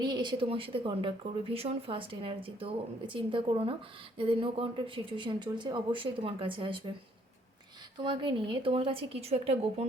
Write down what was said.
এসে তোমার সাথে কন্ট্যাক্ট করবে। ভীষণ ফাস্ট এনার্জি, তো চিন্তা করো না। যাদের no contact situation চলছে, অবশ্যই তোমার কাছে আসবে। তোমাকে নিয়ে তোমার কাছে কিছু একটা গোপন।